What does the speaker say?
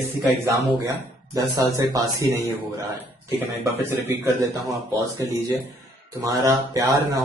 का एग्जाम हो गया, 10 साल से पास ही नहीं हो रहा है। ठीक है, मैं एक बार फिर से रिपीट कर देता हूँ, आप पॉज कर लीजिए। तुम्हारा प्यार ना।